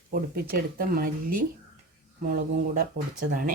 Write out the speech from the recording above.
പൊടിപ്പിച്ചെടുത്ത മല്ലി മുളകും കൂടെ പൊടിച്ചതാണ്.